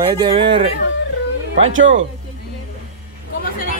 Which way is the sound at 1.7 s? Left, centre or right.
Right.